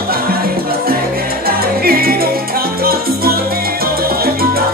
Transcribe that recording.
Y nunca más volvió.